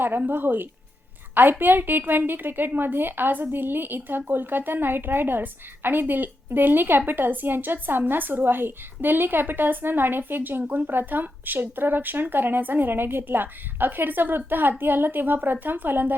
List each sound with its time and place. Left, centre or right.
0.2 s a woman's voice: right